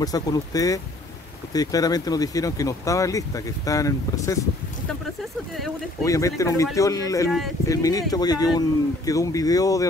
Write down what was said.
Conversar con ustedes, ustedes claramente nos dijeron que no estaban listas, que estaban en proceso. Está en proceso, que es un estudio. Obviamente nos mintió el ministro porque quedó un video de